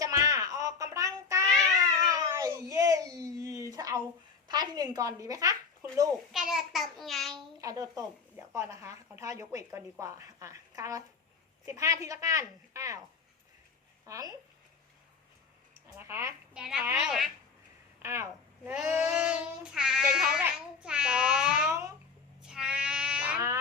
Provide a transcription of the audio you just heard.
จะมาออกกำลังกาย เย้ถ้าเอาท่าที่หนึ่งก่อนดีไหมคะ คุณลูก กระโดดตบไง อ่ะโดดตบเดี๋ยวก่อนนะคะ เอาท่ายกเวทก่อนดีกว่า อ่ะข้างละ15ทีละกัน อ้าวหันอ่ะนะคะ เดี๋ยวรับให้นะ อ้าวหนึ่ง ส เก่งท้องด้วย สอง สาม ส